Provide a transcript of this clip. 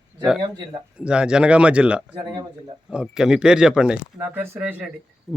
జనగాం జిల్లా. జనగామ జిల్లా. జనగామ జిల్లా. ఓకే, మీ పేరు చెప్పండి. నా పేరు సురేష్ రెడ్డి.